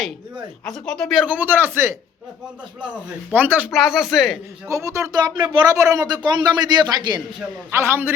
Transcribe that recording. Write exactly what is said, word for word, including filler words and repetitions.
জি ভাই। আচ্ছা, কত বিয়ার কবুতর আছে? প্রায় পঞ্চাশ প্লাস আছে। পঞ্চাশ প্লাস আছে। কবুতর তো আপনি বরাবরের মতো কম দামে দিয়ে থাকেন। ইনশাআল্লাহ। আলহামদুলিল্লাহ।